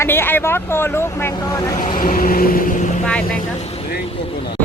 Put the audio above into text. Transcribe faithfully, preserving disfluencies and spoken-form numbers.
อันนี้ I walk go look mango นะ Buy mango. Drink coconut.